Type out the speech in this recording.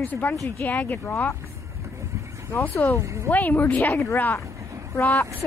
There's a bunch of jagged rocks. And also way more jagged rocks.